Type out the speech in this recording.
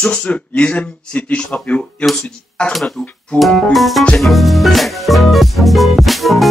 Sur ce, les amis, c'était Trapéo et on se dit à très bientôt pour une prochaine vidéo. Salut.